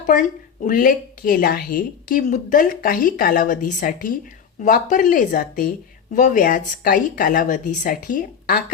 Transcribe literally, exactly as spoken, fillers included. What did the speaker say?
आपण उल्लेख केला आहे की मुद्दल काही कालावधीसाठी वापरले जाते व व्याज काही कालावधीसाठी. आकार.